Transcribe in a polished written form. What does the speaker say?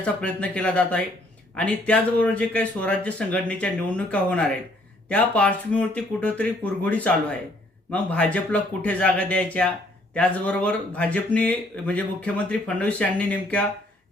प्रयत्न केला जात आहे आणि त्याचबरोबर जे काही स्वराज्य संघटनेच्या निवडणुका होणार आहेत त्या पार्श्वभूमीवरती कुठंतरी कुरघोडी चालू आहे. मग भाजपला कुठे जागा द्यायच्या, त्याचबरोबर भाजपने म्हणजे मुख्यमंत्री फडणवीस यांनी नेमक्या